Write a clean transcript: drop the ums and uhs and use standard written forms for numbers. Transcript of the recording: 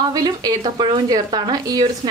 അവിലും ഏത്തപ്പഴവും ചേർത്താണ് ഈ ഒരു